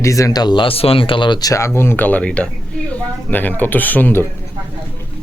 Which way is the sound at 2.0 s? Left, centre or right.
Left.